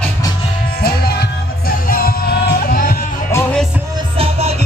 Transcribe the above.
Salamat, salamat, O Jesus, sa.